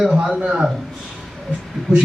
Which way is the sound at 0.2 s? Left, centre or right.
Right.